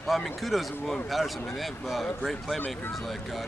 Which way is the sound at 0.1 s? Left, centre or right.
Centre.